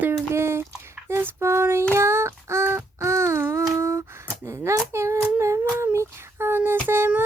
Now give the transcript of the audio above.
들게. Just for you. 내 느낌은 내 맘이 어느새.